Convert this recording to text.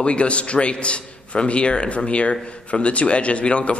We go straight from here and from here, from the two edges. We don't go